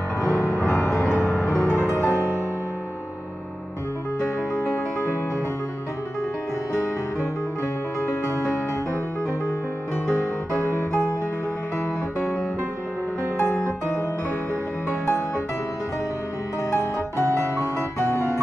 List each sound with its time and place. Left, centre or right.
0.3 s music: left
1.0 s music: left
1.3 s music: centre
1.7 s music: left
14.9 s music: left
17.4 s music: left